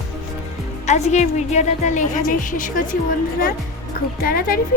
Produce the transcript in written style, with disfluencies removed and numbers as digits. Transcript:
আজকের ভিডিওটা তাহলে এখানেই শেষ করছি বন্ধুরা। খুব তাড়াতাড়ি।